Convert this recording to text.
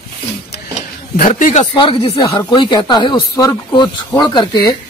धरती का स्वर्ग जिसे हर कोई कहता है, उस स्वर्ग को छोड़ करके।